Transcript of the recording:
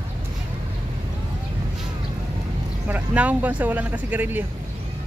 Naong ba sa wala na kasigarilyo?